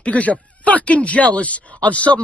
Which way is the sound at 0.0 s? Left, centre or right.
Left.